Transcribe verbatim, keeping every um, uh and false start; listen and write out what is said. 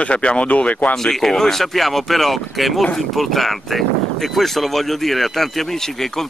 Noi sappiamo dove, quando e come. sì, E noi sappiamo però che è molto importante, e questo lo voglio dire a tanti amici che con